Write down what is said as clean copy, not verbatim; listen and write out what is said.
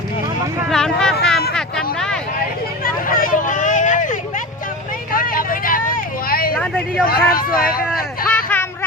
ร้านผ้าคามค่ะจำได้ ร้านไทยนิยมคามสวยค่ะ ผ้าคาม